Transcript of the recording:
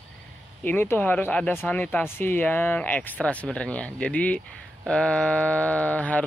Ini tuh harus ada sanitasi yang ekstra sebenarnya. Jadi harus.